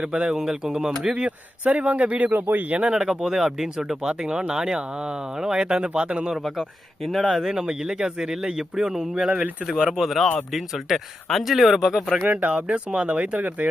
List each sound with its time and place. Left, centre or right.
0.0 s speech: right
1.1 s speech: right
2.3 s speech: right
2.6 s speech: right
2.9 s speech: centre
6.3 s speech: centre
7.3 s speech: centre
12.3 s speech: right